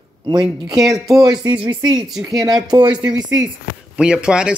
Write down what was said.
When you can't forge these receipts, you cannot forge the receipts. When your products